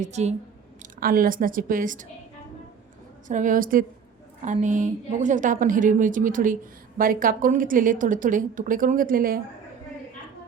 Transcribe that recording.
मिरची, आलं लसणाची पेस्ट सर्व व्यवस्थित. आणि बघू शकता आपण, हिरवी मिरची मी थोडी बारीक काप करून घेतलेली आहे, थोडे थोडे तुकडे करून घेतलेले आहे.